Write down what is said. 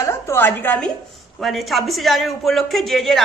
তো আজকে আমি মানে 26শে জানুয়ারি উপলক্ষে যে যে।